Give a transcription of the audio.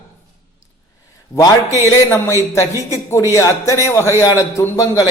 வாழ்க்கையிலே நம்மை தகிக்கக்கூடிய அத்தனை வகையான துன்பங்களை.